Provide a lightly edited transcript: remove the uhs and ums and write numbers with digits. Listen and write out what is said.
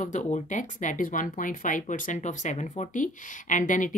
of the old tax, that is 1.5% of 740, and then it